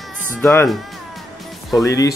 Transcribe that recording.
It's done. Politi